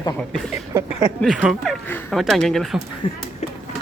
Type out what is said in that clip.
เดี๋ยวเรามาจ่ายเงินกันครับ